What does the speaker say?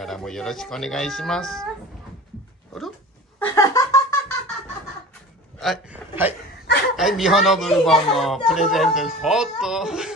からもよろしくお願いします。あら、はい、はい、はい、美穂のブルボンもプレゼント、ホット。